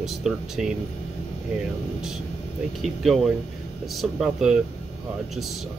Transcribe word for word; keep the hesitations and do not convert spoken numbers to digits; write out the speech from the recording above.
Was thirteen, and they keep going. There's something about the uh, just.